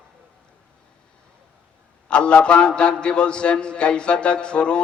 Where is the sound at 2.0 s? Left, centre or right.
Left.